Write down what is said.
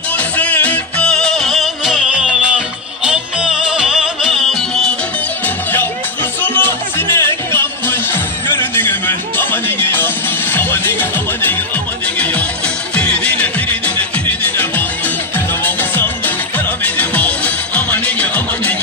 Bu sevdalılar aman aman. Yavrusunu sinek kapmış, gördün mü? Aman yandım, aman aman aman yandım. Tiridine tiridine tiridine bandım. Bedavamı sandım, karamedim aldım. Aman aman.